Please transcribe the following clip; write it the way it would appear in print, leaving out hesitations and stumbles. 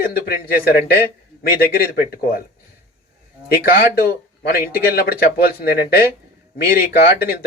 ఎందుకు ప్రింట్ చేశారంటే మీ దగ్గర ఇది పెట్టుకోవాలి. ఈ కార్డు మనం ఇంటికి వెళ్ళినప్పుడు చెప్పవలసింది ఏంటంటే, మీరు ఈ కార్డుని ఇంత